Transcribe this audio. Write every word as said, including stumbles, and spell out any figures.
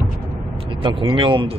일단 공명음도.